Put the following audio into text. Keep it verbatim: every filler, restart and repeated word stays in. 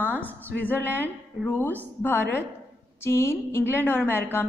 Switzerland, रूस, भारत, चीन, England और अमेरिका।